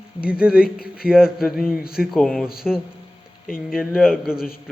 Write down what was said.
Giderek fiyatların yüksek olması engelli arkadaşlar.